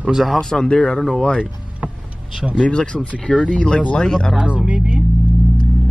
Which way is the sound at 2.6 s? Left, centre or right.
Left.